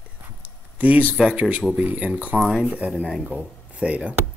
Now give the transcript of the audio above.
These vectors will be inclined at an angle theta.